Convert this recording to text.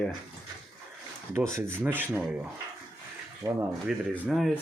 Досить значною. Вона відрізняється.